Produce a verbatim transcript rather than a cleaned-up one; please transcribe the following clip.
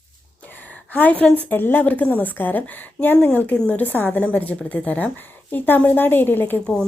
Hi friends, എല്ലാവർക്കും നമസ്കാരം. ഞാൻ നിങ്ങൾക്ക് ഇന്നൊരു സാധനം പരിചയപ്പെടുത്തി തരാം. ഈ തമിഴ്നാട് ഏരിയയിലേക്ക് പോകുന്ന.